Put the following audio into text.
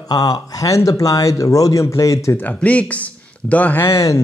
are hand-applied rhodium-plated appliques. The hand